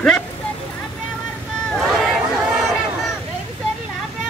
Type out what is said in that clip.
రైలు ఆపే.